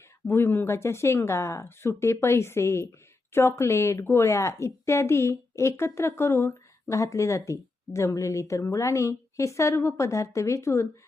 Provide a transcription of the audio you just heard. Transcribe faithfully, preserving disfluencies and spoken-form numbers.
भुईमुगाच्या शेंगा, सुटे पैसे, चॉकलेट, गोळ्या इत्यादी एकत्र करून घातले जाते. जमलेले इतर मुलांनी हे सर्व पदार्थ वेचून.